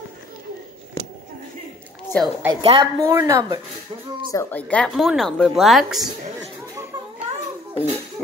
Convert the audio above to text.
So I got more number blocks.